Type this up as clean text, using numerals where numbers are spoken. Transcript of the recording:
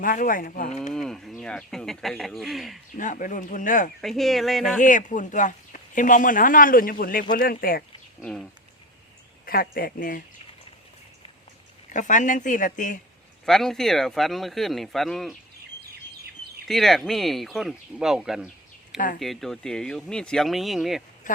พารวยนะพ่อ อยากรุ่นใครก็รุ่นเนี่ย เนาะไปรุ่นพุ่นเด้อ ไปเฮเลยนะ ไปเฮ่พุ่นตัว เห็นมองเหมือนเขานอนรุ่นอยู่พุ่นเลขเพราะเรื่องแตก อืม คักแตกเนี่ยก็ฝันจังซี่ล่ะติ ฝันที่ล่ะฝันเมื่อคืนนี่ฝัน ที่แรกมีคนเบ้ากัน ค่ะ โจเจโจเจอยู่มีเสียงมียิ่งนี่